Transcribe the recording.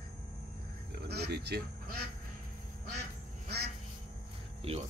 어디 있지? 이리 와.